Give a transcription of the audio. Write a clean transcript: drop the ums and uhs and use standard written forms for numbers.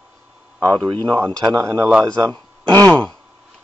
Arduino Antenna Analyzer.